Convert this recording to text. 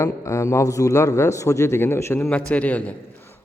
Mavzular va soje degani o'shani materiali.